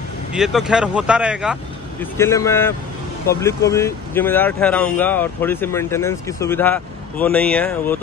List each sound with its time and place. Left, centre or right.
0.3 s speech: centre